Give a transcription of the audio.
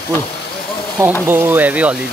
अम्बो, heavy हल्लिँदै।